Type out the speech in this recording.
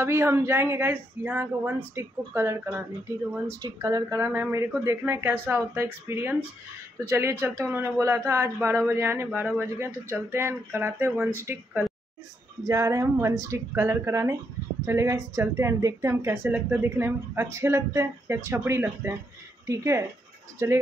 अभी हम जाएंगे गाइस यहाँ का वन स्टिक को कलर कराने, ठीक है। One stick colour कराना है मेरे को, देखना है कैसा होता है एक्सपीरियंस। तो चलिए चलते हैं। उन्होंने बोला था आज 12 बजे आने, 12 बज गए, तो चलते हैं कराते हैं one stick colour. जा रहे हैं हम one stick colour कराने। चले गाइस चलते हैं, देखते हैं हम कैसे लगते हैं दिखने में, अच्छे लगते हैं या छपरी लगते हैं, ठीक है। तो चलिए।